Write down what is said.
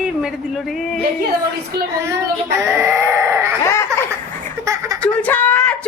মেরে দিল রে। দেখিয়ে দেবো স্কুলের বন্ধুগুলোকে। চুল ছাড়।